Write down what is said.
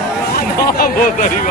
बहुत।